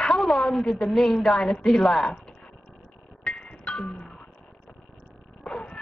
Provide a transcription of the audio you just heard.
How long did the Ming Dynasty last?